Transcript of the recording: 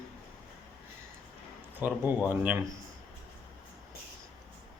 Фарбуванням.